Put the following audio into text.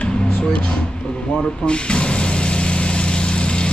Switch for the water pump.